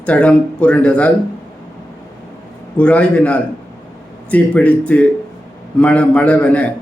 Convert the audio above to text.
தடம் புரண்டதால் உராய்வினால் தீப்பிடித்து மளமளவென.